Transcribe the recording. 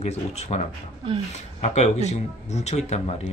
여기에서 5초간 압박. 아까 여기 지금 뭉쳐 있단 말이에요.